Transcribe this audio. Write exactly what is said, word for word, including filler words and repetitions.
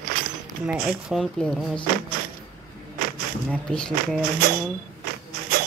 मैं एक phone player हूँ वैसे, मैं पीसी प्लेयर हूँ।